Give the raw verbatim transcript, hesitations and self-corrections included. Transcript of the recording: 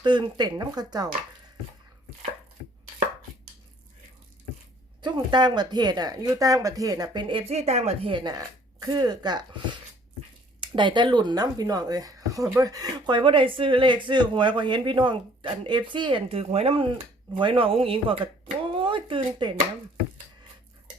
ตื่นเต้นนำเขาเจ้า ซุ่มต่างประเทศอ่ะ อยู่ต่างประเทศอ่ะ เป็น FC ต่างประเทศน่ะ คือกะ ได้แต่ลุ้นนำพี่น้องเอ้ยข่อยบ่ข่อยบ่ได้ซื้อเลขซื้อหวยข่อยเห็นพี่น้องอัน FC อันถือหวยนำหวยน้องอุ๋งอิ๋งข่อยก็โอ้ยตื่นเต้นนำ